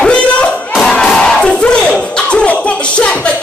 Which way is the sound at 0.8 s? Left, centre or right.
Centre.